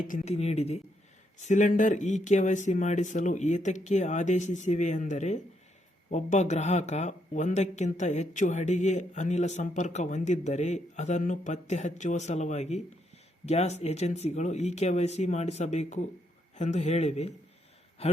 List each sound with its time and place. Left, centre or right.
0.1 s a man's voice: left